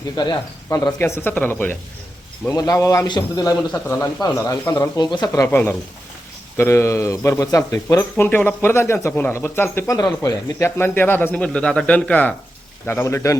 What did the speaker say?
हे करूया, 15 कॅन्सल, 17ला पळ्या. मग म्हणलं, अहो, आम्ही शब्द दिला, म्हणलं 17ला आम्ही पाळणार, आम्ही 15ला पळून पण 17ला पळणार आहोत. तर बरोबर चालतंय. परत फोन ठेवला, परत आणि त्यांचा फोन आला, बरं चालतंय, 15ला पळ्या. मी त्यात आणि त्या दादासनी म्हटलं, दादा डन का? दादा म्हटलं डन.